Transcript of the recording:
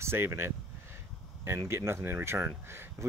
Saving it and get nothing in return. If we